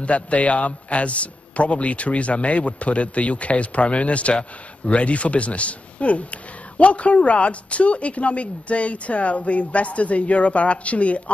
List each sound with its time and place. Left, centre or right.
0.0 s a man's voice: left